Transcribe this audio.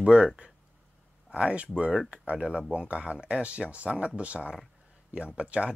Iceberg. Iceberg adalah bongkahan es yang sangat besar yang pecah.